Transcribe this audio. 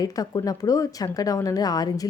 Height తక్కువ ఉన్నప్పుడు చంక డౌన్ అనేది 6 ఇంచులు.